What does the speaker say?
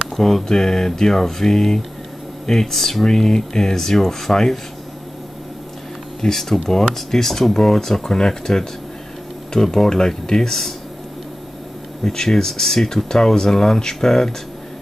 Called the DRV8305. These two boards are connected to a board like this, which is C2000 Launchpad.